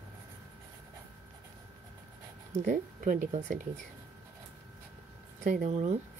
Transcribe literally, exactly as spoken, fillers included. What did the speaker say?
இது twenty percentage. So இதை உங்களுக்கு.